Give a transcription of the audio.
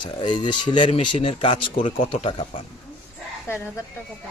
এই যে সেলাই মেশিনের কাজ করে কত টাকা পান? 4000 টাকা।